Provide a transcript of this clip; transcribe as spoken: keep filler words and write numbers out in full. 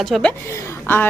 হবে। আর।